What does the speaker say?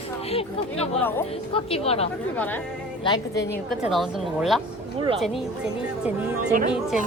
이거 뭐라고? 카피바라. 카피바라야? Like 제니 끝에 나오는 거 몰라? 몰라. 제니 제니 제니 제니 제니.